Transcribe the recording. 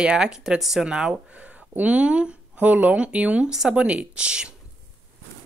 Tradicional, um roll-on e um sabonete.